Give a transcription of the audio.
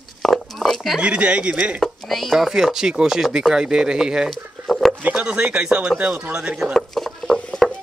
देखा? गिर जाएगी बे। नहीं। काफी अच्छी कोशिश दिखाई दे रही है। दिखा तो सही कैसा बनता है वो थोड़ा देर के बाद।